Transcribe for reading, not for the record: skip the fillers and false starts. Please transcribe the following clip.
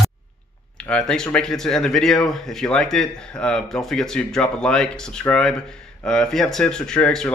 All right, thanks for making it to the end of the video. If you liked it, don't forget to drop a like, subscribe. If you have tips or tricks or